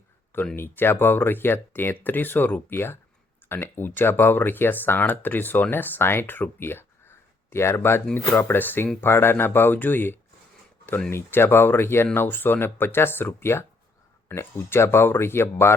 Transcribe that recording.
તો નીચા ભાવ રહ્યા 3300 રૂપિયા અને ઊંચા ભાવ રહ્યા 3760 રૂપિયા. ત્યારબાદ મિત્રો, આપણે સિંગફાડાના ભાવ જોઈએ તો નીચા ભાવ રહ્યા 950 રૂપિયા અને ઊંચા ભાવ રહ્યા 12.